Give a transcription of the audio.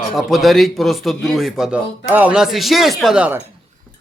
А подарить просто другий подарок. А, у нас ще є подарок?